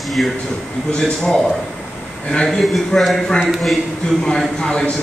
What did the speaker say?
Year too, because it's hard. And I give the credit, frankly, to my colleagues.